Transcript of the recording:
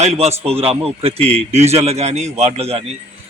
Soil balls programme ప్రతి డివిజన్లో కానీ వార్డులో కానీ.